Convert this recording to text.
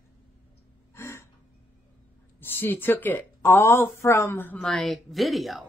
She took it all from my video.